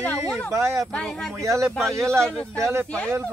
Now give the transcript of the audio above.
Sí, vaya, pero como ya le pagué el